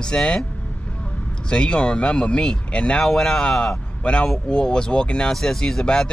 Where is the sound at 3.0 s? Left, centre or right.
Centre.